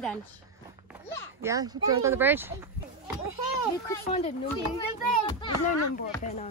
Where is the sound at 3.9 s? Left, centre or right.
Centre.